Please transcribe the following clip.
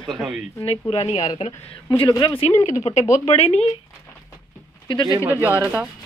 नहीं, पूरा नहीं आ रहा था ना। मुझे लग रहा है वसीम, इनके दुपट्टे बहुत बड़े नहीं है, किधर से किधर जा रहा था।